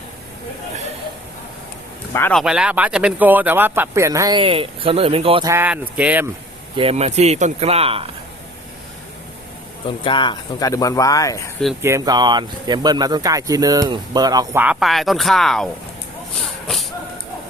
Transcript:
บาสออกไปแล้ว บาสจะเป็นโก แต่ว่าปรับเปลี่ยนให้คนอื่นเป็นโกแทน เกมมาที่ต้นกล้า ต้นกล้า ต้นกล้าดึงบอลไว้คืนเกมก่อน เกมเบิ้ลมาต้นกล้าอีกทีหนึ่งเบิร์ดออกขวาไปต้นข้าว